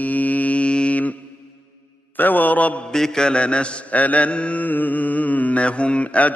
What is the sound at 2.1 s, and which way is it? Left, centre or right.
Mantra, left.